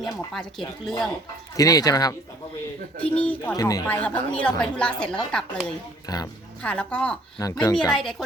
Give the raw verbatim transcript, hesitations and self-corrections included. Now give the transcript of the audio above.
นี้หมอปลาจะเคลียร์ทุกเรื่อง ที่นี่ใช่ไหมครับ ที่นี่ก่อน ที่นี่ ออกไปค่ะเพราะพรุ่งนี้เราไปธุระเสร็จแล้วก็กลับเลย ครับ ค่ะ แล้วก็ นั่งเครื่องกลับ ไม่มีอะไรเดี๋ยวคน